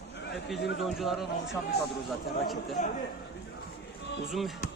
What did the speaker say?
Hep bildiğimiz oyunculardan oluşan bir kadro zaten rakipte. Uzun.